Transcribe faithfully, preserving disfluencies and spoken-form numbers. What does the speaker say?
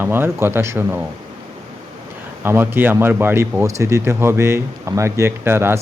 আমার কথা শোনো, আমাকে আমার বাড়ি পৌঁছে দিতে হবে, আমাকে একটা রাস্তা।